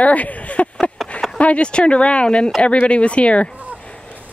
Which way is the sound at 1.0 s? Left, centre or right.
Centre.